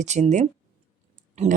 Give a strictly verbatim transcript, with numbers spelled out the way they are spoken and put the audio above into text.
అనిపించింది. ఇంకా.